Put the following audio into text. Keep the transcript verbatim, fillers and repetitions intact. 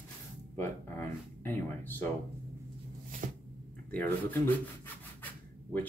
But um, anyway, so they are the hook and loop, which